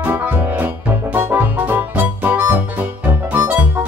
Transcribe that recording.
(no speech)